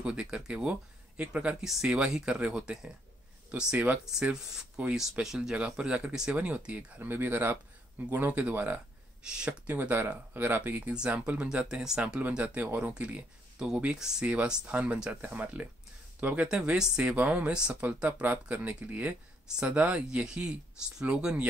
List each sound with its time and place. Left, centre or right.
0.0 s speech: centre
3.7 s speech: right
4.0 s speech: centre; by 8.8 s right
9.2 s speech: centre
9.5 s speech: right
10.9 s speech: centre